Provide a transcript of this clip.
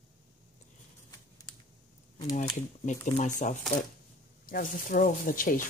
I know I could make them myself, but that was the thrill of the chase.